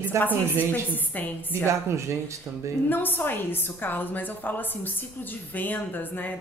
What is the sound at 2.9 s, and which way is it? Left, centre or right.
A woman's voice, left.